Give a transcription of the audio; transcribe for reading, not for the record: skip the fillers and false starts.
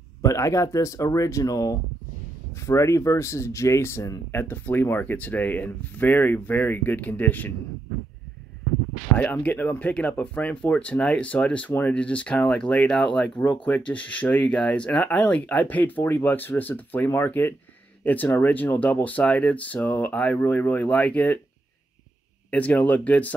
But I got this original Freddy vs. Jason at the flea market today in very, very good condition. I'm picking up a frame for it tonight, so I just wanted to just kind of like lay it out like real quick just to show you guys. And I paid 40 bucks for this at the flea market. It's an original double-sided, so I really, really like it. It's gonna look good.